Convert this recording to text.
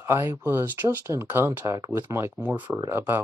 I was just in contact with Mike Morford about